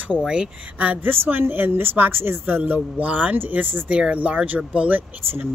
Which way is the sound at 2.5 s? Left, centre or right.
Right.